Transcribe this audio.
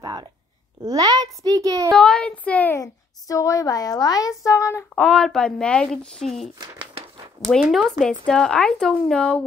About it. Let's begin. Sorensen. Story by Eliason, art by Megan Sheet. Windows Vista, I don't know.